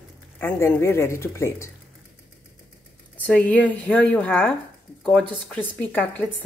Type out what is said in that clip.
And then we're ready to plate. So here you have gorgeous crispy cutlets.